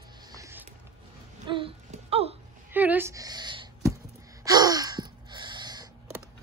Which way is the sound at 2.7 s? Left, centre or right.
Centre.